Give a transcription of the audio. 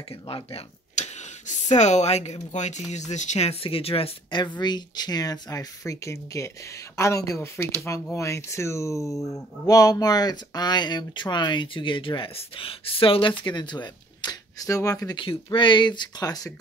Lockdown. So I am going to use this chance to get dressed every chance I freaking get. I don't give a freak if I'm going to Walmart. I am trying to get dressed. So let's get into it. Still rocking the cute braids, classic.